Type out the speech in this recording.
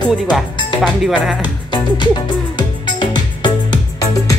พูดดีกว่า ฟังดีกว่านะฮะ